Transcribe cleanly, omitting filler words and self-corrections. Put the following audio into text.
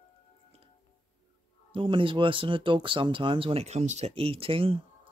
Norman is worse than a dog sometimes when it comes to eating.